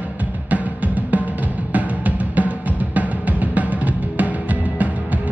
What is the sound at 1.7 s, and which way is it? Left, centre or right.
Music, right.